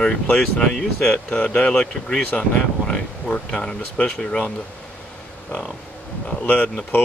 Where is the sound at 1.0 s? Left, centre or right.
Centre.